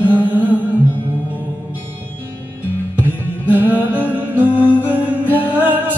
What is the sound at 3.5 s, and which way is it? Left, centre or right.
Music, right.